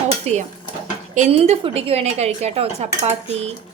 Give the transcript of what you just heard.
Of ചെയ്യാം. എന്ത് ഫുഡിക്ക് വേണേൽ കഴിക്കാം കേട്ടോ. ചപ്പാത്തി,